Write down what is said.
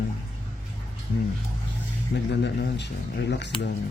Naglala naman siya. Relax lang.